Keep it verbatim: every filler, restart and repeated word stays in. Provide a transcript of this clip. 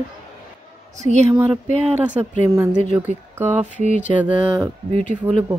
सो ये हमारा प्यारा सा प्रेम मंदिर जो कि काफ़ी ज़्यादा ब्यूटीफुल है।